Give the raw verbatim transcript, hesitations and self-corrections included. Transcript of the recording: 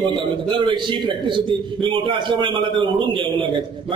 होता, म्हणजे दरवर्षी प्रॅक्टिस होती. मी मोठा असल्यामुळे मला त्याला ओढून घ्यावं लागायचं.